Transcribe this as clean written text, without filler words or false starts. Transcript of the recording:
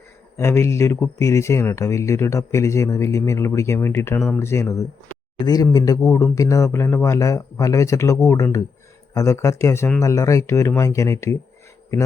വലിയൊരു കുപ്പിയിൽ ചെയ്യണം കേട്ടോ. വലിയൊരു ഡപ്പയിൽ ചെയ്യുന്നത് വലിയ മീനുകൾ പിടിക്കാൻ വേണ്ടിയിട്ടാണ് നമ്മൾ ചെയ്യുന്നത്. ഇത് ഇരുമ്പിന്റെ കൂടും പിന്നെ അതുപോലെ തന്നെ വല വെച്ചിട്ടുള്ള കൂടുണ്ട്. അതൊക്കെ അത്യാവശ്യം നല്ല റേറ്റ് വരും വാങ്ങിക്കാനായിട്ട്. പിന്നെ.